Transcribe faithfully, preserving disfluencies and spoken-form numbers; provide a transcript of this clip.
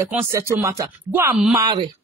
Come settle matter. Go and marry.